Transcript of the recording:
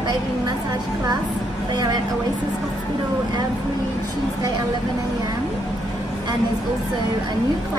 Baby massage class. They are at Oasis Hospital every Tuesday 11 a.m. And there's also a new class.